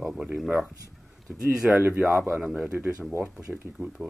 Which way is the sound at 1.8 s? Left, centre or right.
Right.